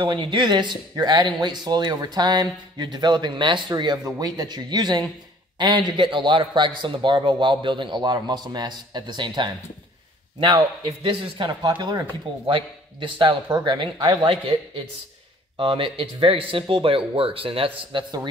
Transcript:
So when you do this, you're adding weight slowly over time, you're developing mastery of the weight that you're using, and you're getting a lot of practice on the barbell while building a lot of muscle mass at the same time. Now, if this is kind of popular and people like this style of programming, I like it. It's very simple, but it works, and that's the reason.